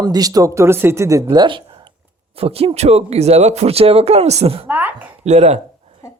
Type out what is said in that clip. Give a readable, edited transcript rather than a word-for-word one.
Diş doktoru seti dediler. Bakayım, çok güzel. Bak, fırçaya bakar mısın? Bak. Lera.